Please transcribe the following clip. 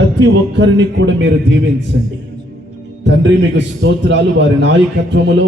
ప్రతి ఒక్కరిని కూడా మీరు దీవించండి తండ్రి. మీకు స్తోత్రాలు. వారి నాయకత్వములో.